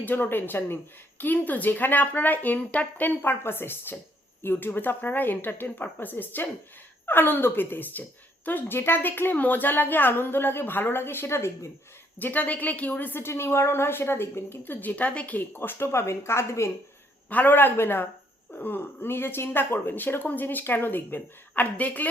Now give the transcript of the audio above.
জন্য টেনশন নিন। কিন্তু যেখানে আপনারা এন্টারটেন পারপাস এসছেন, ইউটিউবে তো আপনারা এন্টারটেন পারপাস এসছেন, আনন্দ পেতে এসছেন, তো যেটা দেখলে মজা লাগে, আনন্দ লাগে, ভালো লাগে সেটা দেখবেন। যেটা দেখলে কিউরিসিটি নিবারণ হয় সেটা দেখবেন। কিন্তু যেটা দেখে কষ্ট পাবেন, কাঁদবেন, ভালো লাগবে না, নিজে চিন্তা করবেন, সেরকম জিনিস কেন দেখবেন? আর দেখলে।